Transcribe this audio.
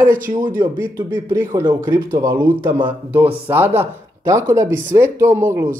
Najveći udio B2B prihoda u kriptovalutama do sada, tako da bi sve to moglo.